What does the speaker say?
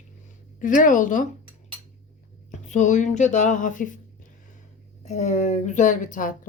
Güzel oldu. Soğuyunca daha hafif, güzel bir tatlı.